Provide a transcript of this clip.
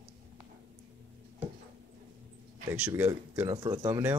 Think should be good enough for a thumbnail.